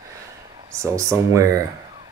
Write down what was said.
So somewhere.